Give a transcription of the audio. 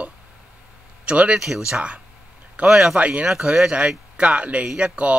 做一啲調查，咁啊又發現咧佢咧就係隔離一個。